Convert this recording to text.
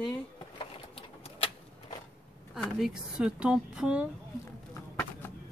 Avec ce tampon.